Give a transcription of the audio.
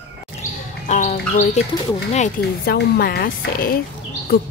Với cái thức uống này thì rau má sẽ cực.